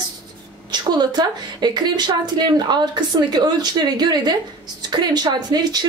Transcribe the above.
Çikolata krem şantilerimin arkasındaki ölçülere göre de krem şantileri.